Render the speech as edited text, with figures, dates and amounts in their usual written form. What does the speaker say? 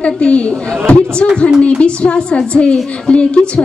कति फिर्छौ भन्ने विश्वास अझै लिएकी छु।